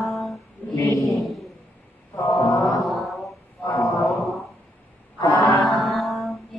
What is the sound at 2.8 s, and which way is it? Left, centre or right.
Mantra, centre.